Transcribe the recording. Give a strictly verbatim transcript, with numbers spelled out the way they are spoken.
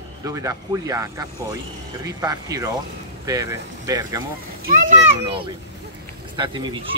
Dove da Juliaca poi ripartirò per Bergamo il giorno nove. Statemi vicini.